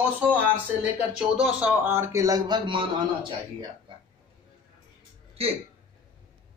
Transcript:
900 are से लेकर 1400 are के लगभग मान आना चाहिए आपका, ठीक।